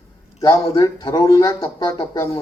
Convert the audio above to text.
त्यामध्ये ठरवलेल्या टप्प्याटप्प्यांमध्ये.